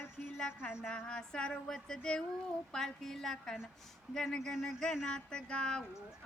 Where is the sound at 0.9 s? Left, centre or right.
Centre.